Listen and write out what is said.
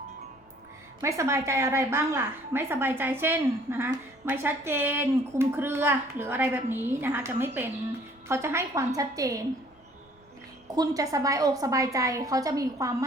ไม่สบายใจอะไรบ้างล่ะ ไม่สบายใจเช่นนะคะไม่ชัดเจน คลุมเครือหรืออะไรแบบนี้นะคะ จะไม่เป็นเขาจะให้ความชัดเจน คุณจะสบายอกสบายใจ เขาจะมีความ